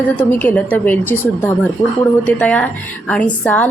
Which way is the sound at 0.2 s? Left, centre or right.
Centre.